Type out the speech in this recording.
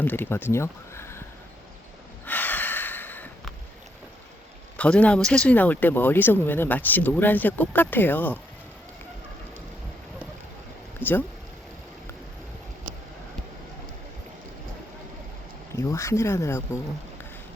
들이거든요. 버드나무 새순이 나올 때 멀리서 보면은 마치 노란색 꽃 같아요. 그죠? 이거 하늘하늘하고.